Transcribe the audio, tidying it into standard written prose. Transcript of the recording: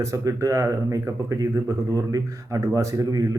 ഡ്രസ്സൊക്കെ ഇട്ട് മേക്കപ്പൊക്കെ ചെയ്ത് ബഹദൂറിന്റെയും അടൂർ ഭാസിയുടെയൊക്കെ വീട്ടിൽ.